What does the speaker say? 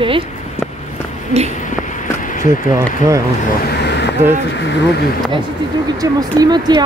Čekaj, a kaj onda? 22. 22. ćemo snimati,